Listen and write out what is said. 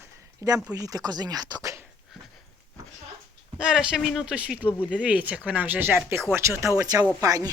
Йдемо поїти козеняток. Зараз ще минуту світло буде. Дивіться, як вона вже жерти хоче, ота оця о пані.